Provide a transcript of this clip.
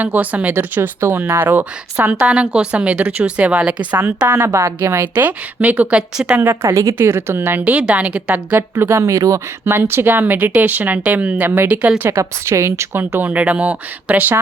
కోసం ఎదురు చూస్తూ ఉన్నారో, సంతానం కోసం ఎదురు చూసే వాళ్ళకి సంతాన భాగ్యం అయితే మీకు ఖచ్చితంగా కలిగి తీరుతుందండి. దానికి తగ్గట్లుగా మీరు మంచిగా మెడిటేషన్ అంటే మెడికల్ చెకప్స్ చేయించుకుంటూ ఉండడము,